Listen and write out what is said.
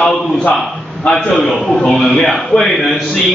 高度上，它就有不同能量，未能适应。